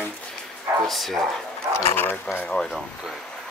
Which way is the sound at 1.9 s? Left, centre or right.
Left.